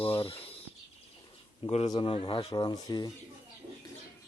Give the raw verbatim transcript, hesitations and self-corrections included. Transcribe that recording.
আবার গরুর জন্য ঘাসও আনছি।